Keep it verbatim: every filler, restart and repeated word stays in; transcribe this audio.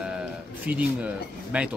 Feeding method.